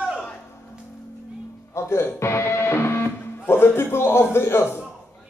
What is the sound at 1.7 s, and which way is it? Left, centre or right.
Speech, left.